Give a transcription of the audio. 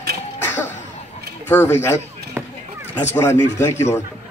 Perfect. That's what I needed. Thank you, Lord.